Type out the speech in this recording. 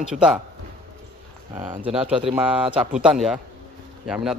Juta. Nah, jenengan sudah terima cabutan ya. Yang minat.